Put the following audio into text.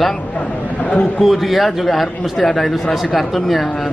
Buku dia juga mesti ada ilustrasi kartunnya.